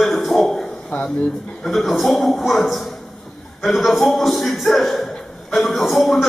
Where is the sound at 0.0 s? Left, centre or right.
Centre.